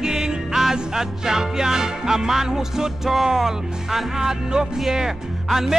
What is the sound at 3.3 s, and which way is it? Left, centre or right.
Speech, centre.